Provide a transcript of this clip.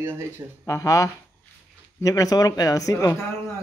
Hechas. Ajá. Siempre sobra un pedacito.